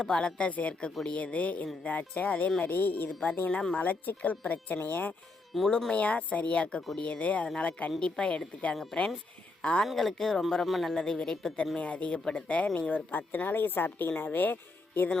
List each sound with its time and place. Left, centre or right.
0.0 s speech: centre
0.7 s speech: centre; by 5.1 s left
5.5 s speech: centre
5.9 s speech: left
7.9 s speech: centre
9.6 s speech: left
9.8 s speech: centre
10.9 s speech: centre; by 15.1 s left